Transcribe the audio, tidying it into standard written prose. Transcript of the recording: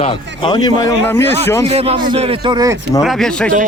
A oni mają na miesiąc. Ile mam emerytury? Prawie 6.